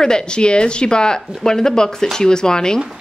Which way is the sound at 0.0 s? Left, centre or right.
Centre.